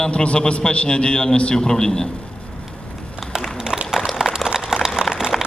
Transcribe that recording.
Центру забезпечення діяльності управління.